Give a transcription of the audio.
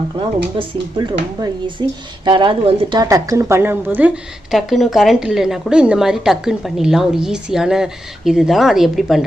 பார்க்கலாம். ரொம்ப சிம்பிள், ரொம்ப ஈஸி. யாராவது வந்துட்டால் டக்குன்னு பண்ணும்போது டக்குன்னு கரண்ட் இல்லைன்னா கூட இந்த மாதிரி டக்குன்னு பண்ணிடலாம். ஒரு ஈஸியான இதுதான். அது எப்படி பண்ணுறது?